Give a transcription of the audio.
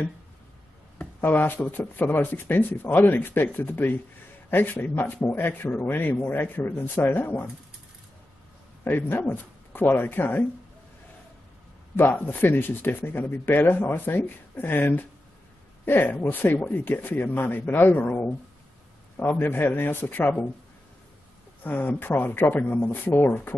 I've asked for the most expensive. I don't expect it to be actually much more accurate or any more accurate than, say, that one. Even that one's quite okay. But the finish is definitely going to be better, I think. And yeah, we'll see what you get for your money. But overall, I've never had an ounce of trouble prior to dropping them on the floor, of course.